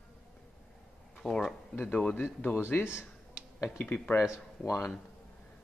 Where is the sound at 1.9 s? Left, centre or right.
Left.